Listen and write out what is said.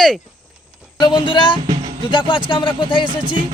Hello বন্ধুরা, তো দেখো আজকে আমরা কোথায় এসেছি।